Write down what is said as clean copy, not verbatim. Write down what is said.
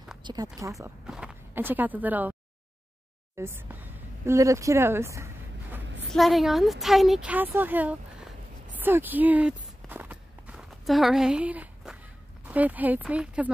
Check out the castle. And check out the little kiddos sledding on the tiny castle hill. So cute. Don't right? Faith hates me because